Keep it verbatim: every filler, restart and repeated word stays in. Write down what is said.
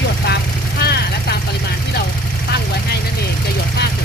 หยดตามค่าและตามปริมาณที่เราตั้งไว้ให้นั่นเองจะหยดมากหยด